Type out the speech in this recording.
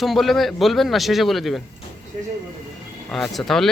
বলবেন না শেষে বলে দিবেন? শেষেই বলে দেব। আচ্ছা, তাহলে।